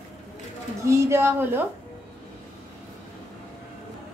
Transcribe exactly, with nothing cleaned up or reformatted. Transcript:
ঘি দেওয়া হলো।